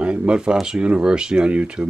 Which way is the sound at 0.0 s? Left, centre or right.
Right.